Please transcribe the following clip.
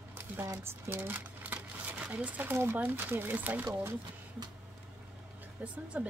Bags here. I just took a whole bunch to get recycled. This one's a bit.